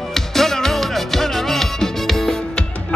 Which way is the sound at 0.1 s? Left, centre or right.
Centre.